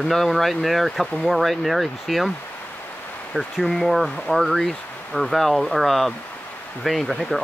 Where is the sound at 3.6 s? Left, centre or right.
Centre.